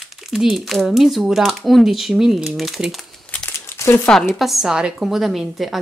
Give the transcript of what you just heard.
di misura 11 mm per farli passare comodamente al